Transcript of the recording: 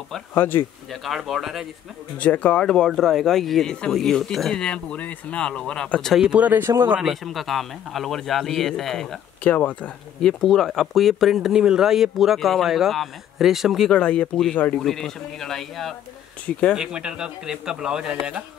ऊपर। हाँ जी, Jaccard border है जिसमें जैकार्ड बॉर्डर आएगा। ये देखो, ये होता है पूरे इसमें ऑल ओवर आपको। अच्छा, ये पूरा रेशम का काम है, रेशम का काम है, ऑल ओवर जाली ऐसा आएगा। क्या बात है, ये पूरा आपको ये प्रिंट नहीं मिल रहा, ये पूरा काम आएगा, रेशम की कढ़ाई है पूरी साड़ी के ऊपर, रेशम की कढ़ाई है। ठीक है, 1 मीटर का क्रेप का ब्लाउज आ जाएगा।